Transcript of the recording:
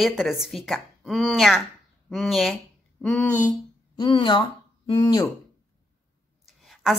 Letras fica nha, nhé, nhi, nhó, nho. As